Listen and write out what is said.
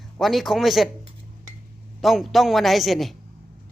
วันนี้คงไม่เสร็จ ต้องวันไหนเสร็จนี่?